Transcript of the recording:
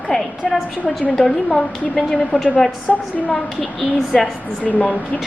Ok, teraz przechodzimy do limonki. Będziemy potrzebować sok z limonki i zest z limonki.